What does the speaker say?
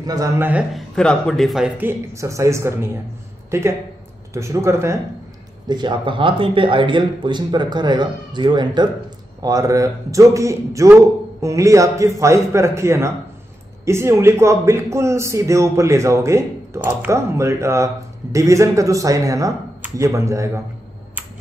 इतना जानना है, फिर आपको D5 की एक्सरसाइज करनी है। ठीक है, तो शुरू करते हैं। देखिए, आपका हाथ वहीं पे आइडियल पोजीशन पर रखा रहेगा, 0 एंटर, और जो उंगली आपकी 5 पे रखी है ना, इसी उंगली को आप बिल्कुल सीधे ऊपर ले जाओगे तो आपका डिवीजन का जो साइन है ना, ये बन जाएगा।